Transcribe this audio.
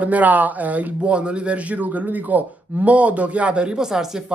Tornerà il buon Olivier Giroud, che l'unico modo che ha per riposarsi è